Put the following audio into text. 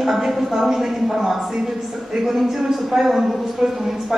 Объектов наружной информации, вывесок регламентируется правилами благоустройства муниципального.